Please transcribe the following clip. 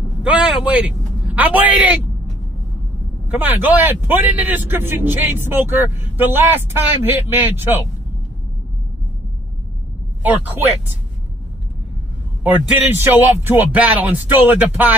Go ahead, I'm waiting. I'm waiting! Come on, go ahead. Put in the description, Chainsmoker, the last time Hitman choked. Or quit. Or didn't show up to a battle and stole a deposit.